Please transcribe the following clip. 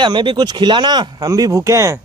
हमें भी कुछ खिलाना, हम भी भूखे हैं।